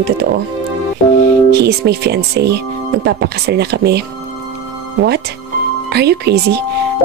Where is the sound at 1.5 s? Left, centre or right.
Right.